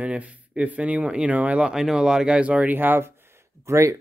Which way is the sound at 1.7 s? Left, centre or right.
Centre.